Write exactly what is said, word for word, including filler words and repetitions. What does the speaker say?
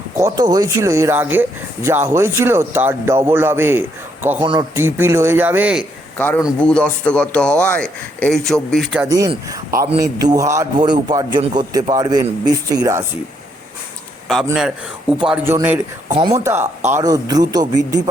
কত হয়েছিল এর আগে, যা হয়েছিল তার ডবল হবে, কখনো ট্রিপল হয়ে যাবে। কারণ বুধ অস্তগত হওয়ায় এই চব্বিশটা দিন আপনি দুহাত ভরে উপার্জন করতে পারবেন। বৃশ্চিক রাশি, আপনার উপার্জনের ক্ষমতা আরও দ্রুত বৃদ্ধি।